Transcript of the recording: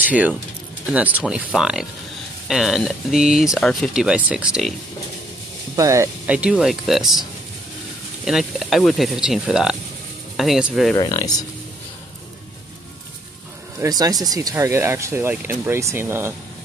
2, and that's 25. And these are 50 by 60. But I do like this. And I would pay 15 for that. I think it's very, very nice. It's nice to see Target actually like embracing the